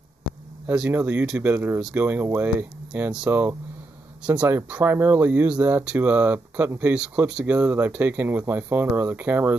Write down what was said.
As you know, the YouTube editor is going away, and so since I primarily use that to cut and paste clips together that I've taken with my phone or other cameras,